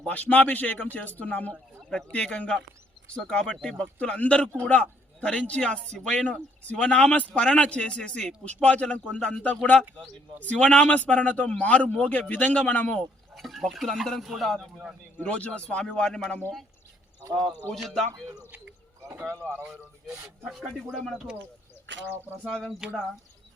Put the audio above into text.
భస్మాభిషేకం చేస్తున్నాము ప్రత్యేకంగా. సో కాబట్టి భక్తులందరూ కూడా తరించి ఆ శివనామ స్మరణ చేసేసి పుష్పాచలం కొండ అంతా కూడా శివనామ స్మరణతో మారు మోగే విధంగా మనము భక్తులందరం కూడా ఈరోజు స్వామివారిని మనము పూజిద్దాం. చక్కటి కూడా మనకు ప్రసాదం కూడా.